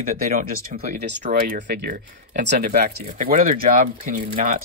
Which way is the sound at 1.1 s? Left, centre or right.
Right.